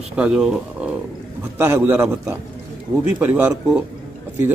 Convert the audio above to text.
उसका जो भत्ता है, गुजारा भत्ता, वो भी परिवार को।